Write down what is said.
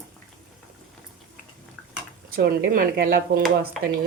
చూడండి మనకి ఎలా పొంగు వస్తున్నాయో.